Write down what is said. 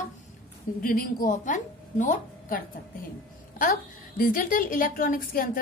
Reading को अपन note कर सकते हैं। अब डिजिटल इलेक्ट्रॉनिक्स के अंतर्गत।